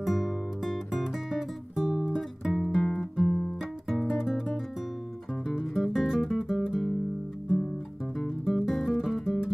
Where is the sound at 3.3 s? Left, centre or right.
Left.